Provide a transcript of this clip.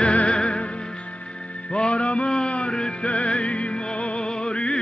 Para amarte y morir.